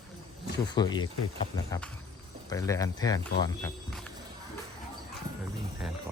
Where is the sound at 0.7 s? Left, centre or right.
Centre.